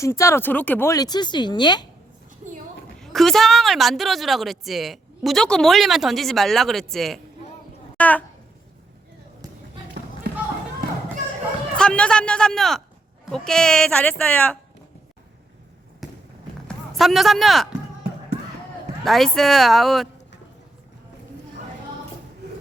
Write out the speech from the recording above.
진짜로 저렇게 멀리 칠 수 있니? 그 상황을 만들어주라 그랬지. 무조건 멀리만 던지지 말라 그랬지. 3루 3루 3루. 오케이, 잘했어요. 3루 3루. 나이스 아웃.